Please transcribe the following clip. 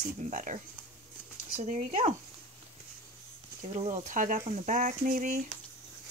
Even better. So there you go. Give it a little tug up on the back maybe.